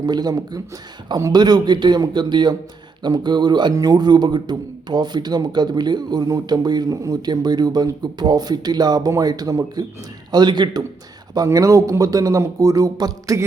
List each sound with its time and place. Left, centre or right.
0.0 s a man's voice: right
7.2 s a man's voice: right
10.3 s a man's voice: right
11.4 s a man's voice: right